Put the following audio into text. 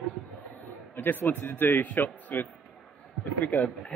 I just wanted to do shots with, if we go